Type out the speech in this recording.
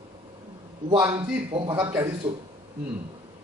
วันที่ผมประทับใจที่สุด อืม